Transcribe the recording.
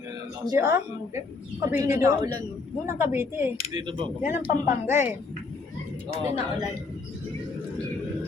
Hindi ah. Cavite doon. Naulan, no? Doon ang Cavite eh. Dito ba? Yan ang Pampanga eh. Doon na ulan.